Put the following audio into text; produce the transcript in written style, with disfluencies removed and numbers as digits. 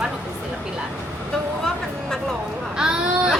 ว่าหนูเป็นศิลปินแล้ว รู้ว่าเป็นนักร้องค่ะ เออ